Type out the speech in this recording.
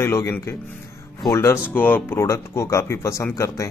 लोग इनके फोल्डर्स को और प्रोडक्ट को काफ़ी पसंद करते हैं।